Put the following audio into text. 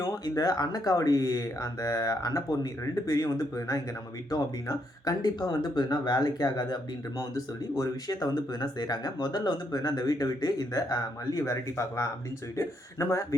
இந்த அன்னக்காவடி அந்த அன்னபூர்ணி 2 பேரையும் வந்து பார்த்தீங்கன்னா இங்கே நம்ம விட்டோம் அப்படின்னா கண்டிப்பாக வந்து பார்த்தீங்கன்னா வேலைக்கே ஆகாது அப்படின்ற மாதிரி வந்து சொல்லி ஒரு விஷயத்தை வந்து பார்த்தீங்கன்னா செய்கிறாங்க. முதல்ல வந்து பார்த்தீங்கன்னா அந்த வீட்டை விட்டு இந்த மல்லியை விரட்டி பார்க்கலாம் அப்படின்னு சொல்லிட்டு நம்ம.